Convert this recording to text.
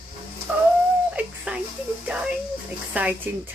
Oh, exciting times, exciting.